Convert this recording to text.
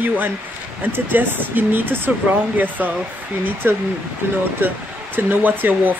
You and to just, you need to surround yourself. You need to, you know, to know what's your worth.